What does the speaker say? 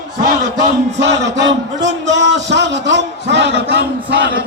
স্বাগতম, স্বাগতম। মিঠুন দা স্বাগতম। স্বাগতম, স্বাগতম।